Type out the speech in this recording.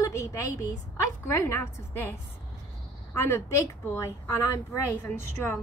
Wallaby babies, I've grown out of this. I'm a big boy and I'm brave and strong.